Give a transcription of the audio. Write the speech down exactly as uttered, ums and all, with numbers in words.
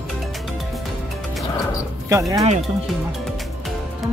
这等下还有东西吗？